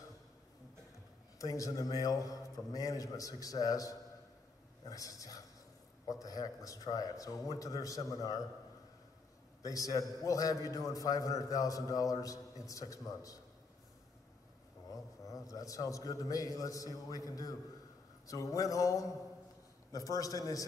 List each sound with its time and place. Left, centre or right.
1.4 s a man's voice: left
9.6 s a man's voice: left
15.2 s a man's voice: left